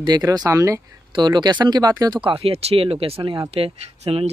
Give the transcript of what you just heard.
देख रहे हो सामने। तो लोकेशन की बात करें तो काफ़ी अच्छी है लोकेशन यहाँ पे। सिमरन।